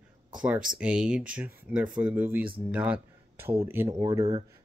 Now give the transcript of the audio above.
Clark's age. Therefore, the movie is not told in order.